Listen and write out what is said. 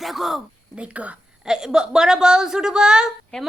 দেখো দেখো, বড় বউ ছোট বউ।